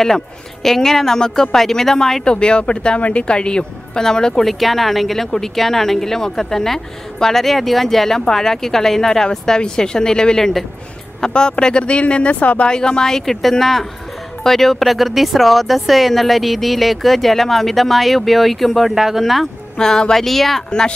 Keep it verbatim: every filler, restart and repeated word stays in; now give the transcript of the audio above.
ജലം എങ്ങനെ നമുക്ക് പരിമിതമായിട്ട് ഉപയോഗപ്പെടുത്താൻ വേണ്ടി കഴിയും? ഇപ്പം നമ്മൾ കുളിക്കാനാണെങ്കിലും കുടിക്കാനാണെങ്കിലും ഒക്കെ തന്നെ വളരെയധികം ജലം പാഴാക്കി കളയുന്ന ഒരവസ്ഥാ വിശേഷം നിലവിലുണ്ട്. അപ്പോൾ പ്രകൃതിയിൽ നിന്ന് സ്വാഭാവികമായി കിട്ടുന്ന ഒരു പ്രകൃതി സ്രോതസ്സ് എന്നുള്ള രീതിയിലേക്ക് ജലം അമിതമായി ഉപയോഗിക്കുമ്പോൾ ഉണ്ടാകുന്ന വലിയ നഷ്ട.